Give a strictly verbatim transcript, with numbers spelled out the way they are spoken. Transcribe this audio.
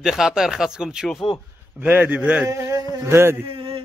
خطير خاصكم تشوفوه. بهادي بهادي بهادي.